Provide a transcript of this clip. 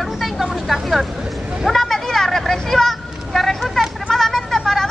Absoluta incomunicación. Una medida represiva que resulta extremadamente paradójica.